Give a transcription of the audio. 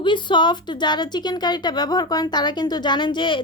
খুবই সফট। যারা চিকেন কারিটা ব্যবহার করেন তারা কিন্তু জানেন যে।